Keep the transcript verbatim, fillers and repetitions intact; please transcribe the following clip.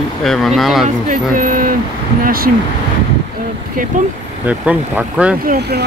Evo, nalazim se našim HEP-om. HEP-om, tako je. Upravo.